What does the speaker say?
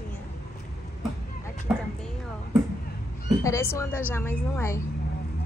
Aqui também, ó. Parece um andajá, mas não é.